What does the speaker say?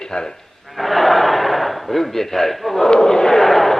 ထားလိုက်ဘုရုပစ်ထားလိုက်။